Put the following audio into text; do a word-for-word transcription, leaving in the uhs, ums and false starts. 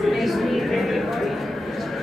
Make me very.